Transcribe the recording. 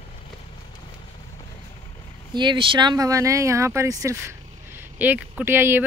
ये विश्राम भवन है, यहाँ पर सिर्फ एक कुटिया ये।